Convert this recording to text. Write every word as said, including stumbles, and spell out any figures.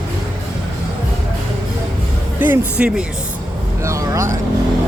Team C Bs. Alright.